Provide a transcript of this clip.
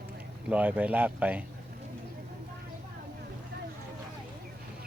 ลอยไปลากไป